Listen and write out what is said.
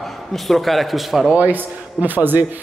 Vamos trocar aqui os faróis, vamos fazer